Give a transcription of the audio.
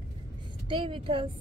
Stay with us.